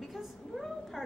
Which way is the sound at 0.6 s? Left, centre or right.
Centre.